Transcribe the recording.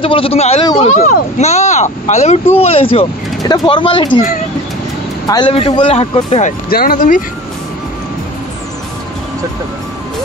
বলেছো তুমি, I love you বলেছো। না, I love you two বলেছো, এটা formality. I love you two বললে হাগ করতে হয়, জানো না তুমি? ছোট্ট।